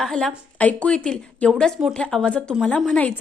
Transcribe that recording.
ऐकू येतील एवढ्याच मोठ्या आवाजात तुम्हाला म्हणायचं.